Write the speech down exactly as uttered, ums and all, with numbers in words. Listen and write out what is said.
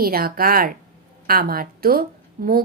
নিরাকার, আমার তো মুখ।